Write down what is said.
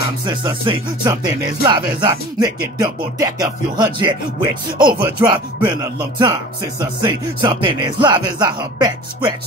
Since I seen something as live as I naked double decker fuel her jet with overdrive. Been a long time since I seen something as live as I her back scratch.